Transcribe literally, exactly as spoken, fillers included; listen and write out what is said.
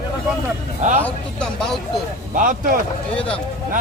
বাহাত্তর দাম, বাহাত্তর। বাহাত্তর। এই দাম। না।